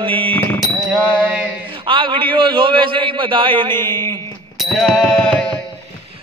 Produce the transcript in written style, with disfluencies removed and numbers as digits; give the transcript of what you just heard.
જય. આ વિડીયો જોવે છે એ બધાયની જય.